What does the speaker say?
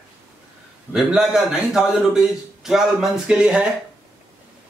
विमला का 9,000 rupees 12 months के लिए है।